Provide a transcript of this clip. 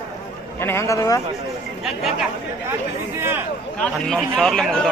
ಏನು ಹೆಂಗದವ? 11,000 ಮುಗ್ದ.